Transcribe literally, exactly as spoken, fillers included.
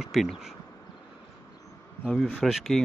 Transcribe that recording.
Pinos. Había un fresquín.